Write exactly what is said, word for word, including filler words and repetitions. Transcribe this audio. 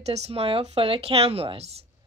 To smile for the cameras.